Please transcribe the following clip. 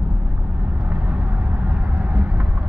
(no speech)